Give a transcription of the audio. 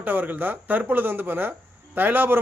அவர்கள் தான் தற்பொழுது வந்து பார்த்தீங்கன்னா தைலாபுரம்.